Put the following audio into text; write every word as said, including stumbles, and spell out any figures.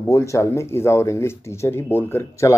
बोलचाल में is our English teacher ही बोलकर चला।